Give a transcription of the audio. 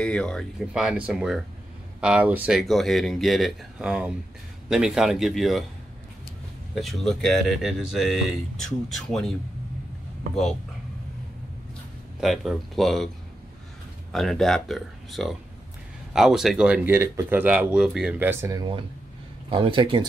or you can find it somewhere, I would say go ahead and get it. Let me kind of give you a, let you look at it. It is a 220 volt type of plug, an adapter. So I would say go ahead and get it because I will be investing in one. I'm gonna take you into